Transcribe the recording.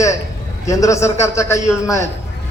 आहे, केंद्र सरकारच्या काही योजना आहेत.